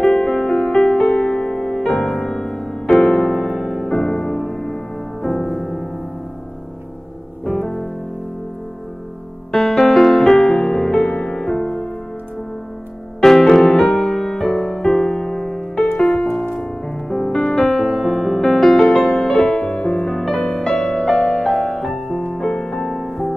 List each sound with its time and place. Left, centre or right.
0.0 s music: centre
3.9 s music: centre
5.4 s music: centre
7.4 s music: centre
9.5 s music: centre
13.2 s music: centre
17.3 s music: left
17.6 s music: centre
19.4 s music: left
20.1 s music: centre
20.3 s music: left; by 22.4 s centre
22.4 s music: centre
22.9 s music: centre